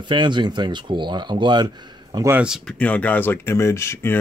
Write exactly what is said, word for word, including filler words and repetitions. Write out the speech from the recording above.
Fanzine thing's cool. I, I'm glad, I'm glad it's, you know, guys like Image, you know,